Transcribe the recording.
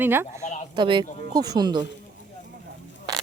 না, তবে খুব সুন্দর।